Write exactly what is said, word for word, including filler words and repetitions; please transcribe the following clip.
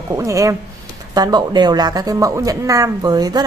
Cũ nhà em. Toàn bộ đều là các cái mẫu nhẫn nam với rất là.